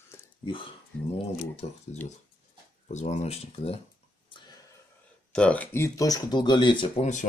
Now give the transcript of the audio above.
Их много вот так вот идет. Позвоночник, да? Так, и точка долголетия. Помните, я